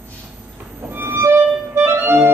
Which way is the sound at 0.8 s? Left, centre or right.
Right.